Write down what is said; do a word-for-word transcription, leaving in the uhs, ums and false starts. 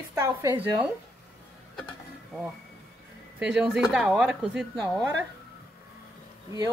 Está o feijão. Ó, feijãozinho da hora, cozido na hora. E eu